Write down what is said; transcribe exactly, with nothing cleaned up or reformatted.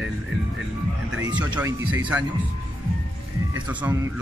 El, el, el, entre dieciocho a veintiséis años. Eh, estos son